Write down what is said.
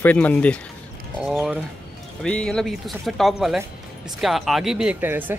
सफ़ेद मंदिर। और अभी मतलब ये तो सबसे टॉप वाला है, इसके आगे भी एक टेरेस है।